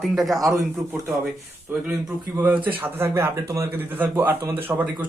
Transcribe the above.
আরো ইমপ্রুভ করতে হবে। তো এগুলো ইমপ্রুভ কিভাবে হচ্ছে সাথে থাকবে, আপডেট তোমাদেরকে দিতে থাকবো। আর তোমাদের সবার রিকোয়েস্ট।